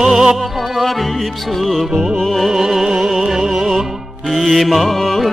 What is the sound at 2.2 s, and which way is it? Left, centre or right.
Music, centre.